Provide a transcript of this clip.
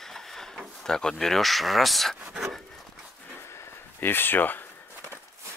Так вот берешь, раз, и все.